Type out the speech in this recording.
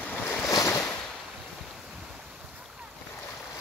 (no speech)